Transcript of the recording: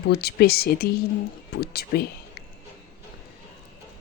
বুঝবে সেদিন বুঝবে।